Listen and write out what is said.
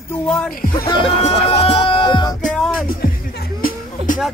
Tu bar. Es lo que hay.